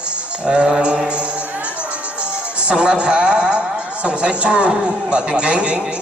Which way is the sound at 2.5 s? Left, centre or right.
Right.